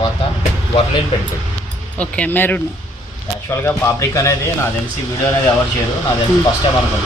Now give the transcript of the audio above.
తర్వాత వర్లిన్ printed. Okay, maroon. యాక్చువల్గా fabric అనేది నాకు తెలిసి వీడియో అనేది ఎవరు చేయరు, నాకు తెలిసి ఫస్ట్ టైం అనుకుంటా.